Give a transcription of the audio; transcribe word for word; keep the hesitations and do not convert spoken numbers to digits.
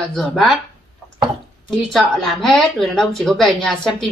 Rửa bát, đi chợ làm hết, người đàn ông chỉ có về nhà xem.